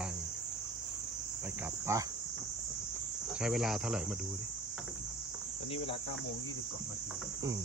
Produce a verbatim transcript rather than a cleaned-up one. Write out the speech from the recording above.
ไปกลับปะ ใช้เวลาเท่าไหร่มาดูดิ ตอนนี้เวลาเก้าโมงยี่สิบสองนาที อืม